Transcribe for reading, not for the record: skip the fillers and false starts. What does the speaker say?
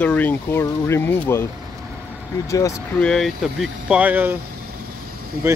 Or removal. You just create a big pile and